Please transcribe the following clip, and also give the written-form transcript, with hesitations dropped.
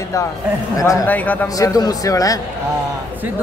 बंदा ही खत्म। सिद्धू मूसेवाला है। हाँ। सिद्धू।